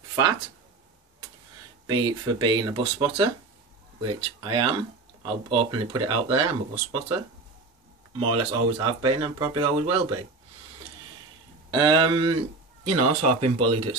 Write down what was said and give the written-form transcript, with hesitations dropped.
Fat, be it for being a Busspotter, which I am. I'll openly put it out there, I'm a bus spotter. More or less always have been and probably always will be. You know, so I've been bullied at